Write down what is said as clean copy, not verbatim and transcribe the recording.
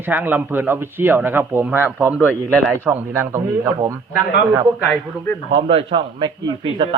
ช้างลำเพลิน Official นะครับผมฮะพร้อมด้วยอีกหลาย ๆ ช่องที่นั่งตรงนี้ครับผม ดังคือพวกไก่คุณลุงเด่น พร้อมด้วยช่องแม็กกี้ฟรีสไต